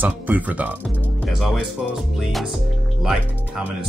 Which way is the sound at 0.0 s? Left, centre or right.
Centre.